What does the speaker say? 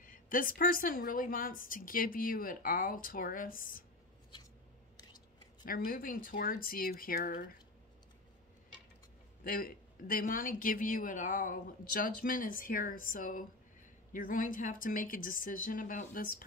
This person really wants to give you it all, Taurus. They're moving towards you here. They want to give you it all. Judgment is here, so you're going to have to make a decision about this